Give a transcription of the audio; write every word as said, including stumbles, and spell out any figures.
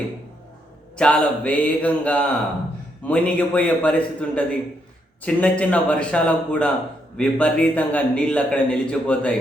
చాలా వేగంగా మునిగిపోయే పరిస్థితి ఉంటుంది. చిన్న చిన్న వర్షాలకు కూడా విపరీతంగా నీళ్ళు అక్కడ నిలిచిపోతాయి.